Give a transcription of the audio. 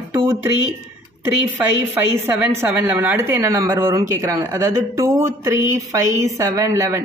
2 3 3 5 5 7 7 11. அடுத்து என்ன நம்பர் வரும்னு கேட்குறாங்க. அதாவது 2 3 5 7 11.